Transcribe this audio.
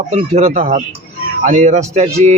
आपण फिरत आहात आणि रस्त्याची.